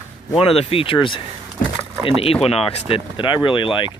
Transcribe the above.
One of the features in the Equinox that I really like.